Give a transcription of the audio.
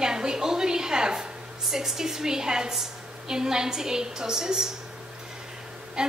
Again, we already have 63 heads in 98 tosses. And